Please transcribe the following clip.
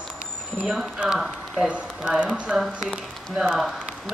4 A S 23 nach.